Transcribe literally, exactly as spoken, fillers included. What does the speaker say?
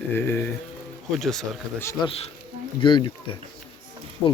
Ee, hocası arkadaşlar Göynük'te.